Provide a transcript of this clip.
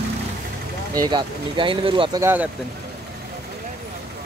මේක නිකන් ඉන්න බැරුව අත ගාගත්තනේ.